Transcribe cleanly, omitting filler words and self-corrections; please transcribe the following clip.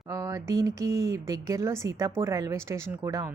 దీనికి దగ్గరలో Sitapur railway station కూడా ఉంది.